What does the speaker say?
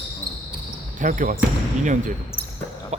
대학교 갔어. 2년제로.